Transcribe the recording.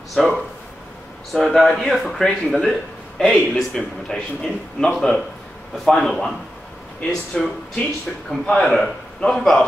So the idea for creating a Lisp implementation, not the final one, is to teach the compiler not about